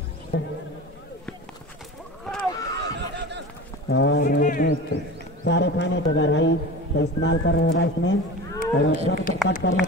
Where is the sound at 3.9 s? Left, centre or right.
Left.